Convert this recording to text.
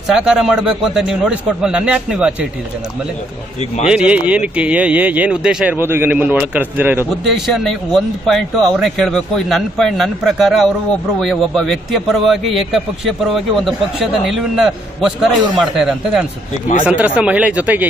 ಸಹಕಾರ ಮಾಡಬೇಕು ಅಂತ ನೀವು ನೋಟಿಸ್ ಕೊಟ್ಮೇಲೆ ನನ್ನ ಯಾಕೆ ನೀವು ಆಚೆ ಇಟ್ಟಿದ್ರಿ? ಹಂಗಾದ್ಮೇಲೆ ಏನು ಉದ್ದೇಶ ಇರ್ಬೋದು ಈಗ ನಿಮ್ಮನ್ನು ಒಳಗೆ ಕರೆಸ್ದಿರ ಇರೋದು? ಉದ್ದೇಶ ಒಂದು ಪಾಯಿಂಟು ಅವ್ರನ್ನೇ ಕೇಳಬೇಕು. ನನ್ನ ಪಾಯಿಂಟ್, ನನ್ನ ಪ್ರಕಾರ ಅವರು ಒಬ್ಬ ವ್ಯಕ್ತಿಯ ಪರವಾಗಿ, ಏಕಪಕ್ಷೀಯ ಪರವಾಗಿ, ಒಂದು ಪಕ್ಷದ ನಿಲುವಿನಗೋಸ್ಕರ ಇವ್ರು ಮಾಡ್ತಾ ಇದ್ದಾರೆ ಅಂತ ಅನ್ಸುತ್ತೆ. ಈ ಸಂತ್ರಸ್ತ ಮಹಿಳೆ ಜೊತೆಗೆ.